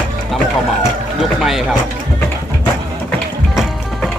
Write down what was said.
ตำข้าวเหมายุคใหม่ครับ